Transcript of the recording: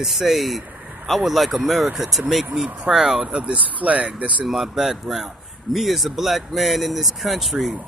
Say, I would like America to make me proud of this flag that's in my background. Me as a black man in this country,